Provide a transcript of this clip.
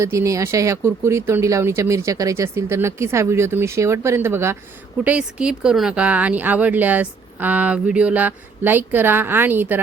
पद्धतीने अशा ह्या कुरकुरीत तोंडी लावणीच्या मिरच्या करायच्या असतील तर नक्कीच हा व्हिडिओ तुम्ही शेवटपर्यंत बघा, कुठेही स्किप करू नका आणि आवडल्यास व्हिडिओला लाईक करा आणि इतर.